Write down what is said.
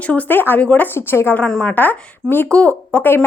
చూస్తే అవి కూడా స్టిచ్ చేయగలరు అనమాట. మీకు ఒక.